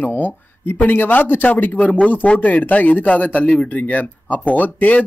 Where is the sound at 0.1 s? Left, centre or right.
Left.